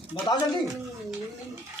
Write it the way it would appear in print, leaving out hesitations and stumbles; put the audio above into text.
बताओ जल्दी।